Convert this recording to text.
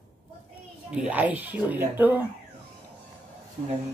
Di ICU itu.